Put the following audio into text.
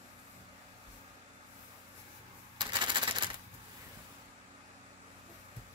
(no speech)